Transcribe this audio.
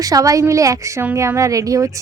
সবাই মিলে একসঙ্গে আমরা রেডি হচ্ছি।